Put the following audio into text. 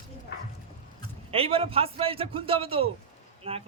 এইবারে ফার্স্ট প্রাইজটা খুলতে হবে তো। না।